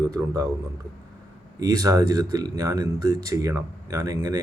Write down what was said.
ജീവിതത്തിലുണ്ടാകുന്നുണ്ട്. ഈ സാഹചര്യത്തിൽ ഞാൻ എന്ത് ചെയ്യണം? ഞാൻ എങ്ങനെ